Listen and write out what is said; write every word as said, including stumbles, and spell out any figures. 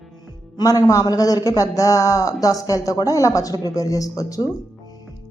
మనకు మామూలుగా దొరికే పెద్ద దోసకాయలతో కూడా ఇలా పచ్చడి ప్రిపేర్ చేసుకోవచ్చు.